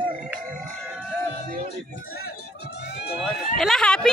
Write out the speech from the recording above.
எல்லாம் ஹாப்பி.